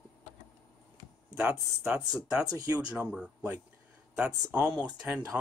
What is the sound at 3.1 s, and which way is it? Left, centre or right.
Speech, centre.